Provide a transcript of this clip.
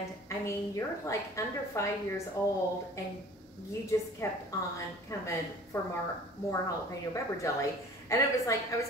I mean, you're like under 5 years old and you just kept on coming for more jalapeno pepper jelly. And it was like, I was